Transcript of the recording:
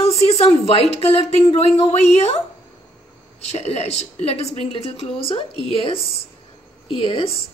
You see some white color thing growing over here? Let us bring little closer. Yes, yes.